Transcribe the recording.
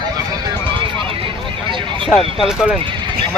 Sir তাহলে চলেন। আমরা।